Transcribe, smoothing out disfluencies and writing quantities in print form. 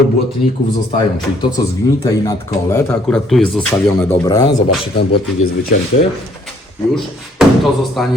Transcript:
Błotników zostają, czyli to, co zgnite i nadkole, to akurat tu jest zostawione dobre. Zobaczcie, ten błotnik jest wycięty już. To zostanie.